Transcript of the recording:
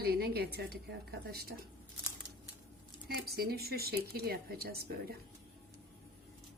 Haline getirdik arkadaşlar. Hepsini şu şekil yapacağız böyle.